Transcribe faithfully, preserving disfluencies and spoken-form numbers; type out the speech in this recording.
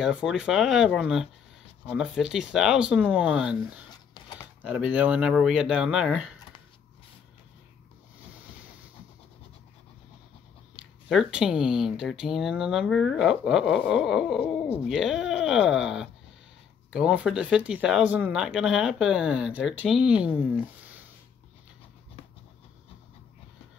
Got a forty-five on the on the fifty thousand one. That'll be the only number we get down there. thirteen. thirteen in the number. Oh, oh, oh, oh, oh, oh, yeah. Going for the fifty thousand, not gonna happen. thirteen.